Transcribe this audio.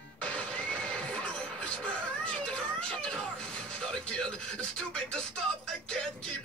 Oh no, it's back! Shut the door! Shut the door! Not again. It's too big to stop. I can't keep